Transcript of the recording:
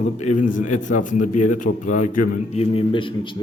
Alıp evinizin etrafında bir yere toprağa gömün. 20-25 gün içinde.